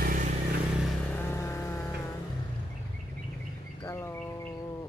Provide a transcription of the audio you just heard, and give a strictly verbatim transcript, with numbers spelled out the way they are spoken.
Uh, kalau.